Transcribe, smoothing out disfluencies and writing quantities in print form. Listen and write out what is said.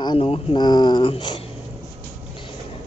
Ano na.